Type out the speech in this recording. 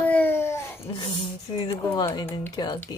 Sino kumain ng Chucky?